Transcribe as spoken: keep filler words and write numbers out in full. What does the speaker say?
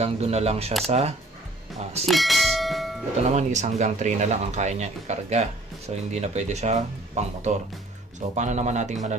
Doon na lang siya sa uh, six. Ito naman is hanggang three na lang ang kaya niya ikarga. So hindi na pwede siya pang motor. So paano naman natin malalaman?